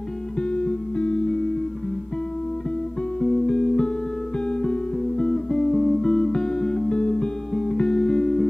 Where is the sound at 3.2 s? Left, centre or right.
Centre.